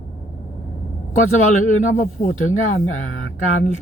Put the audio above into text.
ก่อนจะว่าเรื่องอื่นเนาะมาพูดถึงงานการ